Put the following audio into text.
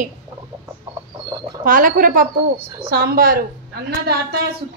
పాలకూర పప్పు సాంబారు. అన్నదాత.